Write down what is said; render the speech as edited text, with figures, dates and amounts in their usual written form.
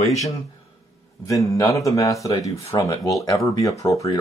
Equation, then none of the math that I do from it will ever be appropriate.